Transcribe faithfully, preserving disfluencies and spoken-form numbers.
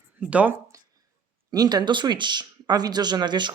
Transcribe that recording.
Do Nintendo Switch. A widzę, że na wierzchu.